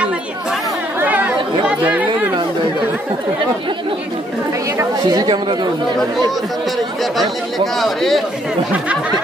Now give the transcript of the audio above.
CC camera तो।